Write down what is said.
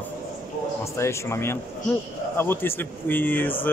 В настоящий момент. Ну, а вот если из